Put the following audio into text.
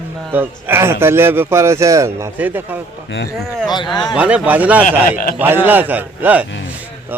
তো তাহলে ব্যাপার আছে, নাচেই দেখাও একটা। মানে বাজনা চাই, বাজনা চাই, না? তো।